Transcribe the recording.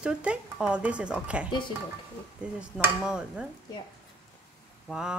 Too thick or this is okay? This is okay. This is normal, is it? Yeah. Wow.